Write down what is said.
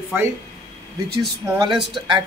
5, which is smallest.